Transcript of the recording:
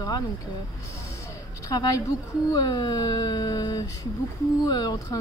Donc je travaille beaucoup, je suis beaucoup en train.